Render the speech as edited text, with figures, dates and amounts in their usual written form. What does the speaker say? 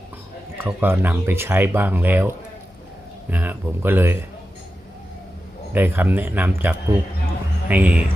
เขาก็นำไปใช้บ้างแล้ว นะฮะผมก็เลย ได้คำแนะนำจากลูก ให้